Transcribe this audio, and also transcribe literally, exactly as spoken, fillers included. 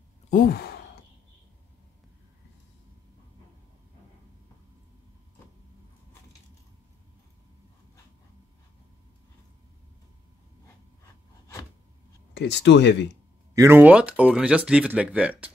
Ooh. Okay, it's too heavy. You know what? We're gonna just leave it like that.